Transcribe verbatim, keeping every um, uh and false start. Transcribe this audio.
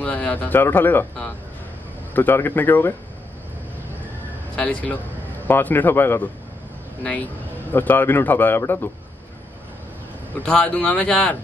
चार उठा लेगा? हाँ। तो चार कितने के हो गए? चालीस किलो। पाँच नहीं उठा पाएगा तू? नहीं। और चार भी नहीं उठा पाएगा बेटा तू? उठा दूंगा मैं चार।